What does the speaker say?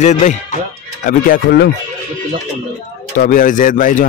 जैद भाई अभी क्या खोल रहे हो? तो अभी जैद भाई जो।